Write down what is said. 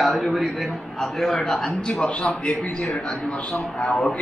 അതിലുപരി അദ്ദേഹമായിട്ട് 5 വർഷം APJ ആയിട്ട് 5 വർഷം വർക്ക്.